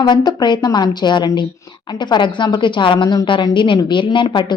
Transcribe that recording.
వంతు ప్రయత్నం మనం చేయాలండి. అంటే ఫర్ ఎగ్జాంపుల్కి చాలామంది ఉంటారండి, నేను వీళ్ళని.